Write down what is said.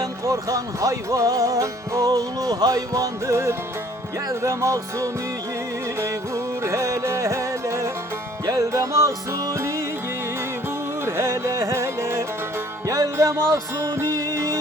Korkan hayvan oğlu hayvandır. Gel de Mahsuni'yi vur hele hele. Gel de Mahsuni'yi vur hele hele. Gel de Mahsuni.